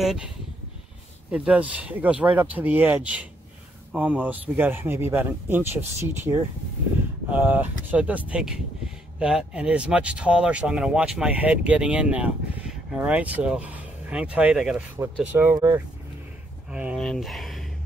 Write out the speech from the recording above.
It goes right up to the edge almost. We got maybe about an inch of seat here. So it does take that, and it is much taller, so I'm going to watch my head getting in now. All right, so hang tight. I got to flip this over, and